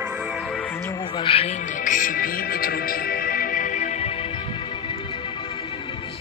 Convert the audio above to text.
Неуважение к себе и другим.